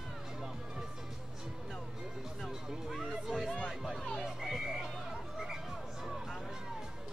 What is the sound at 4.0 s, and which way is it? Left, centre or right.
Croak, centre.